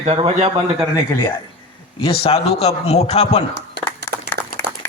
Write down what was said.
दरवाजा बंद करने के लिए आए। ये साधु का मोटापन।